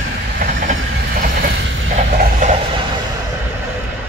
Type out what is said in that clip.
(no speech)